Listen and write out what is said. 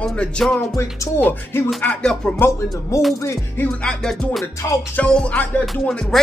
On the John Wick tour. He was out there promoting the movie. He was out there doing the talk show, out there doing the